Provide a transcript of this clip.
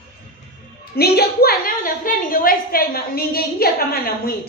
Ningekuwa nayo nafikiri ninge waste time, ningeingia kama namwita.